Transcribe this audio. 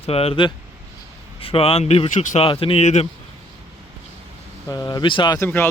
Verdi. Şu an 1,5 saatini yedim. Bir saatim kaldı.